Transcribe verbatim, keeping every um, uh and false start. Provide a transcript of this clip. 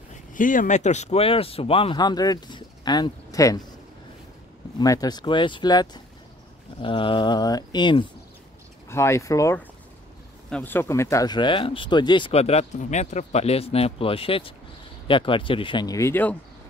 Here meter squares one hundred ten meter squares flat uh, in high floor, на высоком этаже, сто десять квадратных метров полезная площадь. Я квартиру еще не видел.